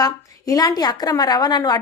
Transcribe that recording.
ఇలాంటి అక్రమ రవాణాను.